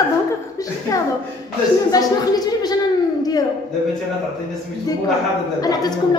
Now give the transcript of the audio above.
Cadeau، ماشي cadeau. شنو خليتوني باش أنا نديرو؟ دابا انت غتعطينا سميتو الملاحظة. دابا أنا عطيتكم.